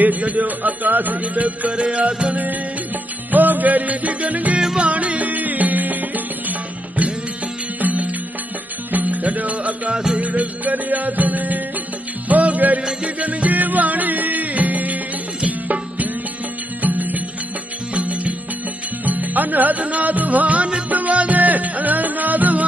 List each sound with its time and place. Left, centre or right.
0.0 s speech: right
1.7 s music: right
3.3 s speech: right
4.7 s music: right
7.8 s music: right
10.1 s speech: right
12.3 s music: right